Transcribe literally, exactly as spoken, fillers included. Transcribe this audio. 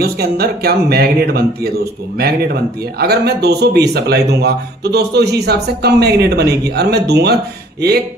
उसके अंदर क्या मैग्नेट बनती है दोस्तों, मैग्नेट बनती है। अगर मैं दो सौ बीस सप्लाई दूंगा तो दोस्तों इसी हिसाब से कम मैग्नेट बनेगी, और मैं दूंगा एक।